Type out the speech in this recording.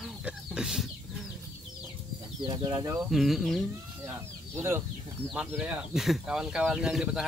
Ganti rado-rado. Ya, tunggu dulu. Maaf dulu ya. Kawan-kawan yang di.